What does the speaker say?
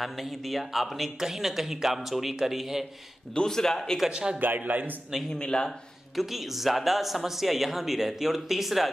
नहीं दिया, आपने कहीं ना कहीं कामचोरी करी है। दूसरा, एक अच्छा गाइडलाइंस नहीं मिला, क्योंकि ज़्यादा समस्या यहाँ भी रहती है। और तीसरा,